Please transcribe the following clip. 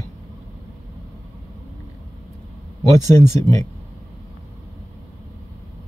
What sense it make?